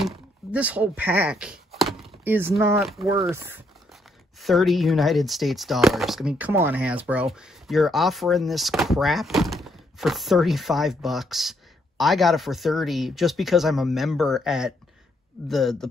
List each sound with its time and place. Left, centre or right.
0.0 s speech: centre